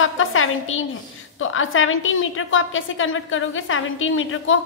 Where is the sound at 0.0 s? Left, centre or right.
Left.